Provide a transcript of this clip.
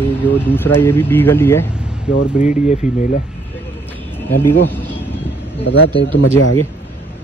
जो दूसरा ये भी बीगल ही है, प्योर ब्रीड, ये फीमेल है। मैं बीगो बता तेरे तो मज़े आ गए।